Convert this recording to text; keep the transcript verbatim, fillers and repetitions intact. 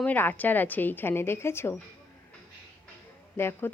আচার আছে এইখানে, দেখেছো? দেখো।